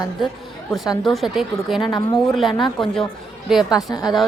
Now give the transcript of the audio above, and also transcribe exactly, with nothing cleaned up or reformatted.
வந்து ஒரு சந்தோஷத்தையே கொடுக்கும். ஏன்னா நம்ம ஊர்லனா கொஞ்சம் பசங்க அதாவது.